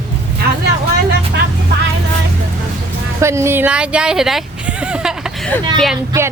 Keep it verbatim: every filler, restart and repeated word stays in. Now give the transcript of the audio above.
เอาเลือกเลยเลือกตามสบายเลย เพิ่นนี่รายใหญ่เห็นได้ เปลี่ยนเปลี่ยน.